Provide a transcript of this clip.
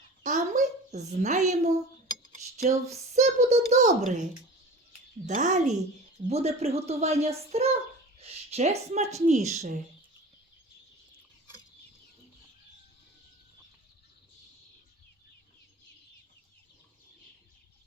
А ми знаємо, що все буде добре. Далі буде приготування страв ще смачніше.